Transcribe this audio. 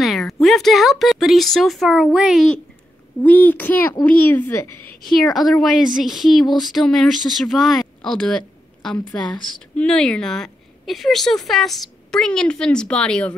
There. We have to help him, but he's so far away. We can't leave here, otherwise he will still manage to survive. I'll do it. I'm fast. No, you're not. If you're so fast, bring Infin's body over.